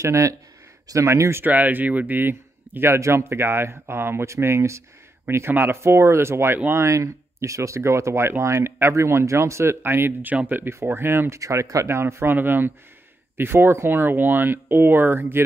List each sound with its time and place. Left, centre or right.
0.0 s speech: right
1.4 s speech: right
5.5 s speech: right
6.7 s speech: right
10.7 s speech: right
11.3 s speech: right
11.9 s speech: right